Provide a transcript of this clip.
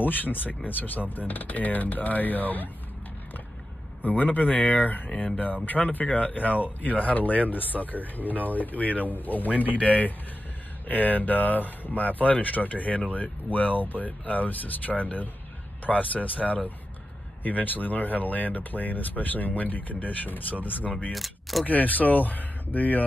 Motion sickness or something, and we went up in the air, and I'm trying to figure out how to land this sucker. You know, we had a windy day, and my flight instructor handled it well, but I was just trying to process how to eventually learn how to land a plane, especially in windy conditions. So this is going to be interesting. Okay, so the